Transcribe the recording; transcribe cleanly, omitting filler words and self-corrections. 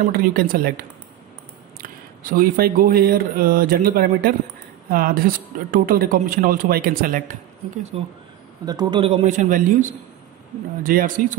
Parameter you can select. So if I go here, general parameter, this is total recombination also I can select. Okay, so the total recombination values, JRC. So